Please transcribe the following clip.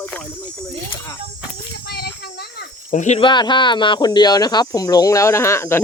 บ่อยๆแล้วมันก็เลยสะอาด ลงทางนี้จะไปอะไรทางนั้นน่ะ ผมคิดว่าถ้ามาคนเดียวนะครับ ผมหลงแล้วนะฮะตอน